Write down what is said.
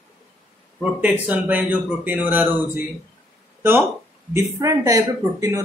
Protection ପାଇଁ ଯୋଉ protein ଗୁରା ରହୁଛି। ତ ଡିଫରେଣ୍ଟ ଟାଇପର ପ୍ରୋଟିନ।